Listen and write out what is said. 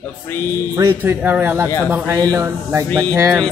A free trade area like Sabang Island, like Batam.